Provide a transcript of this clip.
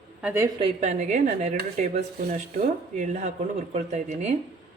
ಅದೇ ಫ್ರೈ ಪ್ಯಾನಿಗೆ ನಾನು 2 ಟೇಬಲ್ ಸ್ಪೂನಷ್ಟು ಎಳ್ಳು ಹಾಕ್ಕೊಂಡು ಹುರ್ಕೊಳ್ತಾ ಇದ್ದೀನಿ.